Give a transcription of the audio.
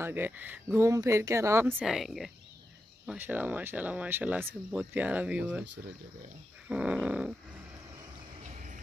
आ गए, घूम फिर के आराम से आएंगे। माशाल्लाह माशाल्लाह माशाल्लाह से बहुत प्यारा व्यू है। हाँ।